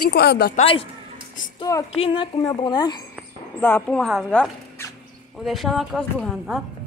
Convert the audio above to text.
5 horas da tarde. Estou aqui, né, com meu boné da Puma rasgado. Vou deixar na casa do Renato.